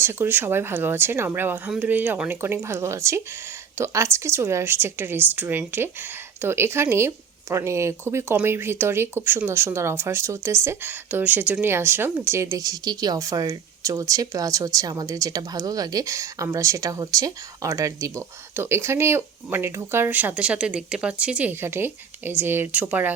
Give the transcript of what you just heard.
আশা করি সবাই ভালো আছেন। আমরা আলহামদুলিল্লাহ অনেক অনেক ভালো আছি। তো আজকে চলে আসছে একটা রেস্টুরেন্টে। তো এখানে মানে খুবই কমের ভিতরে খুব সুন্দর সুন্দর অফার চলতেছে। তো সেজন্যই আসলাম যে দেখি কি কি অফার চলছে, প্লাস হচ্ছে আমাদের যেটা ভালো লাগে আমরা সেটা হচ্ছে অর্ডার দিব। তো এখানে মানে ঢোকার সাথে সাথে দেখতে পাচ্ছি যে এখানে এই যে ছোপা।